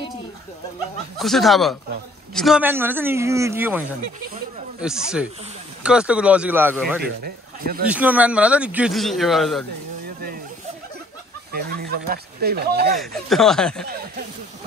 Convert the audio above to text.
कसरी थाहा भयो? स्नोम्यान भनेर चाहिँ नि यो भन्छ नि। यसै कस्तो लजिक लागेको मैले स्नोम्यान भनेर नि केटी यो गरेर नि। यो चाहिँ फेमिनिजम लास्टै भयो।